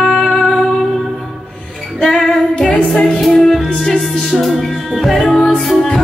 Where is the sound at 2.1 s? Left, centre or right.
Left.